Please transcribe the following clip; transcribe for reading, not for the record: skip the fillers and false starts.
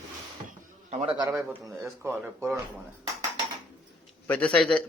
టమాటా ఖరాబ్ అయిపోతుంది, వేసుకోవాలి రేపు కూర వండుకోమని. పెద్ద సైజ్.